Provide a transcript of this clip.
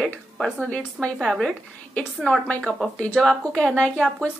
Personally it's my favourite, it's not my cup of tea. जब आपको कहना है कि आपको इस